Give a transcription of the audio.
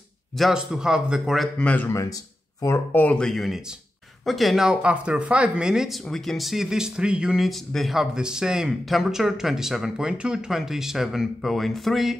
just to have the correct measurements for all the units. Okay, now after 5 minutes, we can see these three units, they have the same temperature, 27.2, 27.3,